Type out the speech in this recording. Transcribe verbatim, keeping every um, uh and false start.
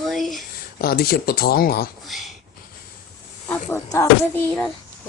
ย อ่าดีเคปวดท้องเหรอ เอาปวดท้องพอดีแล้ว